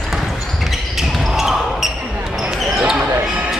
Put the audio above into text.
That's my dad.